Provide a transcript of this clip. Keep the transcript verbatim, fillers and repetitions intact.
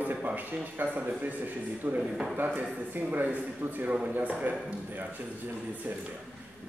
patruzeci și cinci, Casa de Presă și Editură Libertate este singura instituție românească de acest gen din Serbia.